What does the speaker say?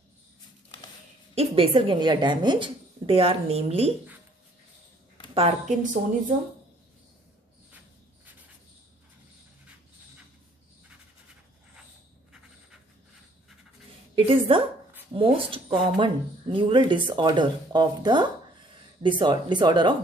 If basal ganglia damage, they are namely Parkinsonism, it is the most common neural disorder of the disorder of